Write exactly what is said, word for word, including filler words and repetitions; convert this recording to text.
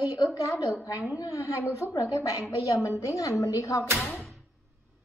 Khi ướp cá được khoảng hai mươi phút rồi các bạn, bây giờ mình tiến hành mình đi kho cá.